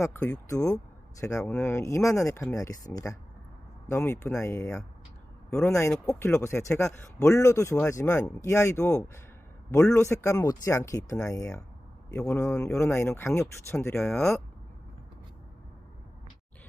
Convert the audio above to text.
마크 6두 제가 오늘 2만원에 판매하겠습니다. 너무 이쁜 아이예요. 요런 아이는 꼭 길러보세요. 제가 멀로도 좋아하지만 이 아이도 멀로 색감 못지않게 이쁜 아이예요. 요런 아이는 강력 추천드려요.